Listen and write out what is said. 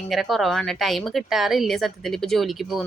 കുറവാണ്. ടൈം കിട്ടാറില്ല സത്യത്തിൽ ഇപ്പോൾ ജോലിക്ക് പോകുന്നു.